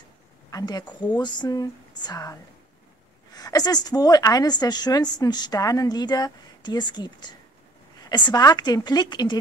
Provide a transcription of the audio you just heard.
An der großen Zahl. Es ist wohl eines der schönsten Sternenlieder, die es gibt. Es wagt den Blick in den